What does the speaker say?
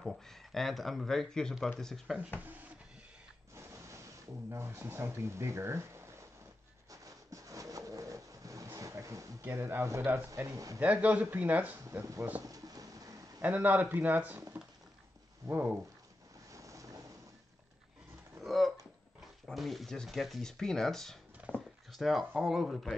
And I'm very curious about this expansion. Oh, now I see something bigger. Let me see if I can get it out without any. There goes the peanuts. That was, and another peanut. Whoa. Let me just get these peanuts, because they are all over the place.